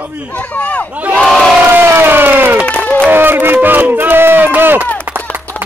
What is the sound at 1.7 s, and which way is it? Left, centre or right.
Speech, right.